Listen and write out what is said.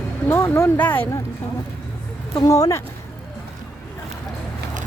โน่น โน่นได้ โน่น ตรงโน้นอะ